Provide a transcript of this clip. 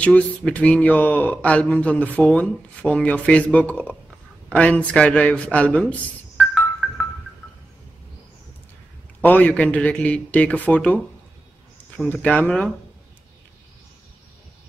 Choose between your albums on the phone from your Facebook and SkyDrive albums, or you can directly take a photo from the camera.